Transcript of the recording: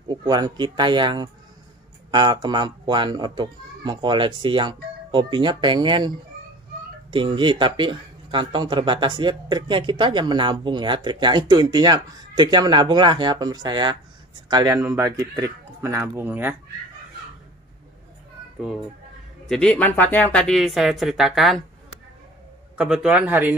Ukuran kita yang kemampuan untuk mengkoleksi, yang hobinya pengen tinggi tapi kantong terbatas ya, triknya kita aja menabung ya, triknya itu intinya, triknya menabung lah ya pemirsa ya, sekalian membagi trik menabung ya. Tuh. Jadi manfaatnya yang tadi saya ceritakan, kebetulan hari ini.